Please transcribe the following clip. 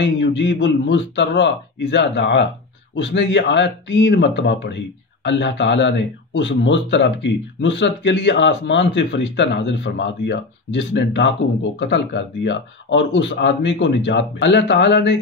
युजीबुल मुज़्तर्रा इज़ा दआ। उसने ये आयत 3 मरतबा पढ़ी। अल्लाह ताला ने उस मुज़्तरब की नुसरत के लिए आसमान से फरिश्ता नाजिल फरमा दिया, जिसने डाकुओं को कत्ल कर दिया और उस आदमी को निजात मिली। अल्लाह ताला ने।